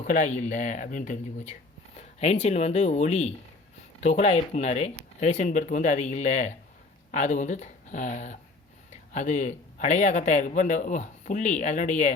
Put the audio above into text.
துகளாக இல்லை அப்படின்னு தெரிஞ்சு போச்சு. ஐன்ஸ்டீன் வந்து ஒளி துகளாக இருக்கும்னாரு. ஹைசன்பர்க் வந்து அது இல்லை, அது வந்து அது அலையாகத்தான் இருக்கும். இப்போ இந்த புள்ளி அதனுடைய